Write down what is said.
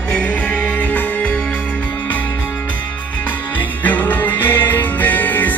ยิ่งดูยิ่งมี